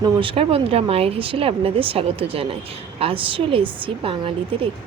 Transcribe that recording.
নমস্কার বন্ধুরা, মায়ের হেসেলে আপনাদের স্বাগত জানাই। আজ চলে এসেছি বাঙালিদের।